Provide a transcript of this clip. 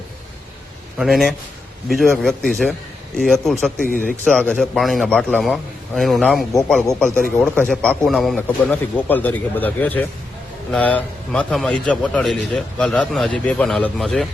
અને એને બીજો એક વ્યક્તિ છે, એ અતુલ શક્તિ રિક્ષા હાકે છે પાણીના બાટલામાં. એનું નામ ગોપાલ, ગોપાલ તરીકે ઓળખાય છે. પાકું નામ અમને ખબર નથી, ગોપાલ તરીકે બધા કહે છે. અને માથામાં ઈજા પહોંચાડેલી છે. કાલ રાતના હજી બેભાન હાલતમાં છે.